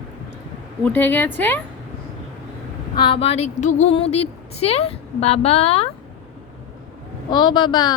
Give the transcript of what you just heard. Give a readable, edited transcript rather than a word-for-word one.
উঠে গেছে, আবার একটু ঘুমু দিচ্ছে। বাবা, ও বাবা।